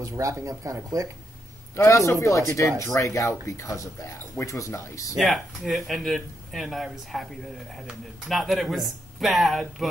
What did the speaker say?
Was wrapping up kind of quick. I also feel like it didn't drag out because of that, which was nice. Yeah, it ended, and I was happy that it had ended. Not that it was bad, but...